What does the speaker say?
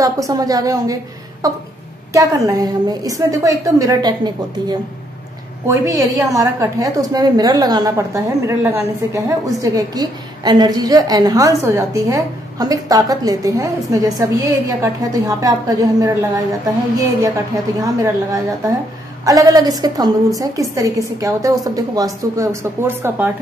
आपको समझ आ गए होंगे। अब क्या करना है हमें इसमें, देखो एक तो मिरर टेक्निक होती है। कोई भी एरिया हमारा कट है तो उसमें हमें मिरर लगाना पड़ता है। मिरर लगाने से क्या है, उस जगह की एनर्जी जो एनहांस हो जाती है, हम एक ताकत लेते हैं इसमें। जैसे अब ये एरिया कट है तो यहाँ पे आपका जो है मिरर लगाया जाता है, ये एरिया कट है तो यहाँ मिरर लगाया जाता है। अलग अलग इसके थंब रूल्स हैं, किस तरीके से क्या होता है वो सब देखो वास्तु का उसका कोर्स का पार्ट है।